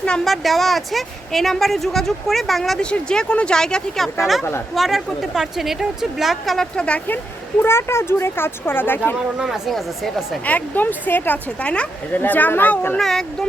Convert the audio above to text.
Number দেওয়া আছে, এই নাম্বারে যোগাযোগ করে বাংলাদেশের যে কোনো জায়গা থেকে আপনারা অর্ডার করতে পারছেন। এটা হচ্ছে ব্ল্যাক কালারটা দেখেন, পুরাটা জুড়ে কাজ করা দেখেন, জামার ওড়না ম্যাচিং আছে, সেট আছে। একদম সেট আছে, তাই না? জামা ওড়না একদম।